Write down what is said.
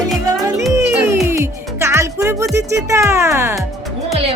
বাবালি, কাল করে বসেছি তা।